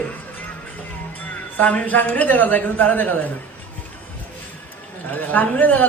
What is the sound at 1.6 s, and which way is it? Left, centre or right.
A woman's voice, left.